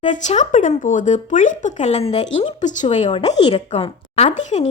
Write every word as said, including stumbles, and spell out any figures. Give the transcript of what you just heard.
இதை சாப்பிடும் போது புளிப்பு கலந்த இனிப்பு சுவையோட இருக்கும். அதிக.